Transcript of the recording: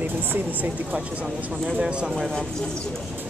Even see the safety clutches on this one. They're there somewhere though.